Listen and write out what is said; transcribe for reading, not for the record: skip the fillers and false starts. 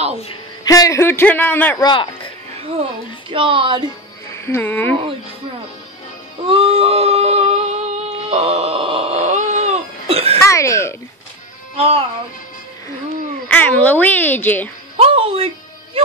Hey, who turned on that rock? Oh, God. Holy crap. Oh. I did. Oh. I'm Luigi. Holy.